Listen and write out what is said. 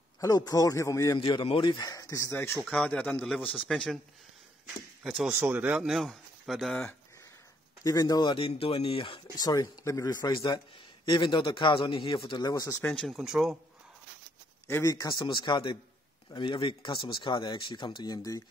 Hello, Paul here from EMD Automotive. This is the actual car that I done the level suspension. That's all sorted out now. But even though I didn't do any, sorry, let me rephrase that. Even though the car's only here for the level suspension control, every customer's car, every customer's car they actually come to EMD.